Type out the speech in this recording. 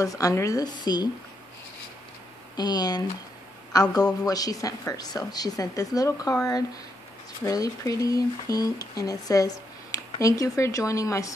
Was Under the Sea, and I'll go over what she sent first. So she sent this little card. It's really pretty and pink, and it says, "Thank you for joining my